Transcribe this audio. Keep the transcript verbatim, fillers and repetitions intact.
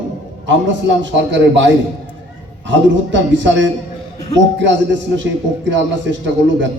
আমরা ছিলাম সরকারের বাইরে। হাদিউর হত্যার বিচারের প্রক্রিয়া যেটা ছিল, সেই প্রক্রিয়া আমরা চেষ্টা করলেও ব্যর্থ।